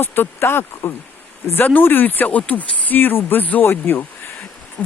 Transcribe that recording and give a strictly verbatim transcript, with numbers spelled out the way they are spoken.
Просто так занурюються оту в сіру безодню.